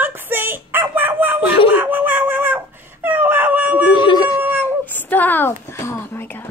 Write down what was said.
Roxy! Ow, ow, ow, ow, ow, ow, ow, ow, ow, ow, ow, ow, ow, ow. Stop! Oh my god.